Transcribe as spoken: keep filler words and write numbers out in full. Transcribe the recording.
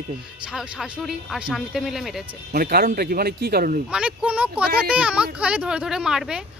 শা- শাশুড়ি আর স্বামীতে মিলে মেরেছে। মানে কারণটা কি, মানে কি কারণে? মানে কোনো কথাতেই আমাকে খালি ধরে ধরে মারবে।